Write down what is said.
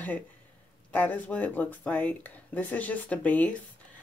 That is what it looks like. This is just the base.